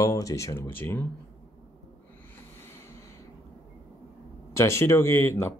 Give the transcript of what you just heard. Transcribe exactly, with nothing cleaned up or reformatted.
제시하는 거지. 자, 시력이 나.